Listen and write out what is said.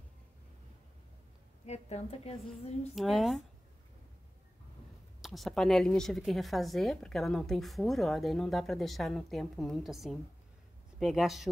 É tanta que às vezes a gente esquece. É. Essa panelinha eu tive que refazer, porque ela não tem furo, ó. Daí não dá pra deixar no tempo muito assim. Se pegar chuva.